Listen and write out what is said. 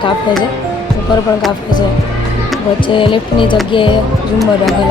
Cafe છે, ઉપર પણ કાફે છે, વચ્ચે લિફ્ટની જગ્યાએ ઝુમ્મર રાખેલા.